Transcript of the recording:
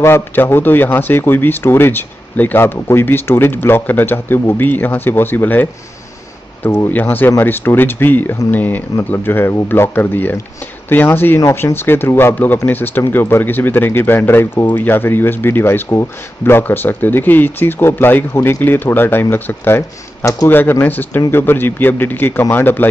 आप चाहो तो यहाँ से कोई भी स्टोरेज, लाइक आप कोई भी स्टोरेज ब्लॉक करना चाहते हो वो भी यहाँ से पॉसिबल है। तो यहाँ से हमारी स्टोरेज भी हमने मतलब जो है वो ब्लॉक कर दी है। तो यहाँ से इन ऑप्शंस के थ्रू आप लोग अपने सिस्टम के ऊपर किसी भी तरह की पेन ड्राइव को या फिर USB device को ब्लॉक कर सकते हो। देखिए इस चीज़ को अप्लाई होने के लिए थोड़ा टाइम लग सकता है। आपको क्या करना है, सिस्टम के ऊपर GPUpdate की कमांड अप्लाई।